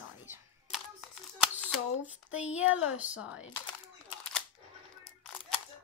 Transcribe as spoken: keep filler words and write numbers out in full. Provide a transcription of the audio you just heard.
Solve the yellow side.